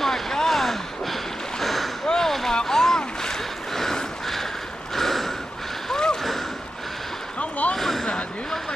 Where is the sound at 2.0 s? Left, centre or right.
Centre.